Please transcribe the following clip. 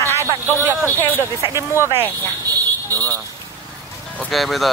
Ai bận công việc không thêu được thì sẽ đi mua về nhỉ. Đúng rồi. Ok, bây giờ.